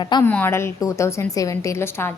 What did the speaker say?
Model 2017లో start.